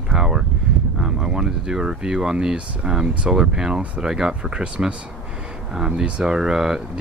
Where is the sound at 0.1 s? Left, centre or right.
Centre.